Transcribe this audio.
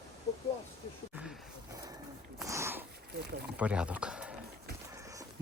Порядок.